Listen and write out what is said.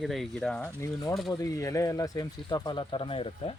ಇದೆ ಈ ಗಿಡ. ನೀವು ನೋಡ್ಬೋದು, ಈ ಎಲೆ ಎಲ್ಲ ಸೇಮ್ ಸೀತಾಫಲ ಥರನೇ ಇರುತ್ತೆ.